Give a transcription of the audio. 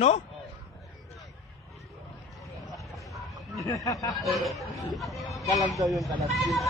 No? Kalam daw yung kalam.